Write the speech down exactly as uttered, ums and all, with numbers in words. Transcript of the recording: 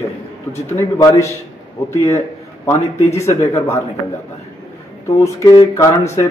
है तो जितनी भी बारिश होती है पानी तेजी से बहकर बाहर निकल जाता है, तो उसके कारण से।